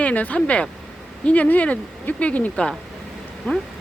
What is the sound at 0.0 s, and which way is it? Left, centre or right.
Speech, left.